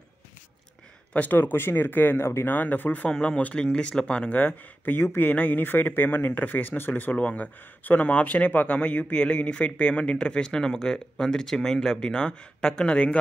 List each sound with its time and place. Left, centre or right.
1.1 s speech: left
2.5 s speech: left
3.1 s speech: centre
4.4 s speech: left
7.2 s speech: left